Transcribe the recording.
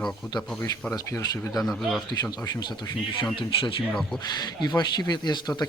Roku. Ta powieść po raz pierwszy wydana była w 1883 roku i właściwie jest to taki